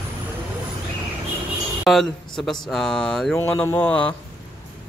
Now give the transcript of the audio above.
Yung ano mo ah.